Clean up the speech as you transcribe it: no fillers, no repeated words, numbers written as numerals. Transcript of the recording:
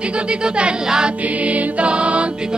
Tico tico tella, tin ton, tico.